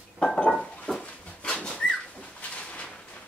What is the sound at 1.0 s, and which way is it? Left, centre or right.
Dog, centre.